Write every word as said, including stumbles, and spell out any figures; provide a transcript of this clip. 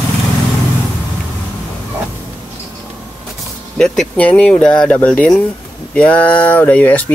Dia tipnya ini udah double din, dia udah U S B.